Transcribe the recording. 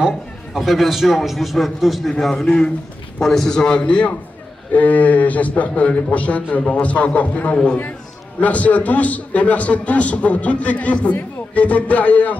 Après, bien sûr, je vous souhaite tous les bienvenus pour les saisons à venir. Et j'espère que l'année prochaine, bon, on sera encore plus nombreux. Merci à tous et merci à tous pour toute l'équipe qui était derrière.